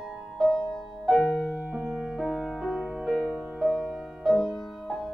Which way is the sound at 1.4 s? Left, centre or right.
Centre.